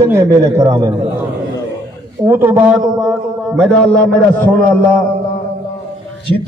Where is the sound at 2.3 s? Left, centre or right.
Centre.